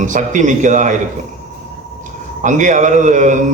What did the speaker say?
சக்தி மிக்கதாக இருக்கும். அங்கே அவரது